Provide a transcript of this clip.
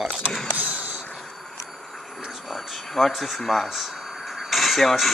Watch this. Just watch. Watch the FAMAS. See how much.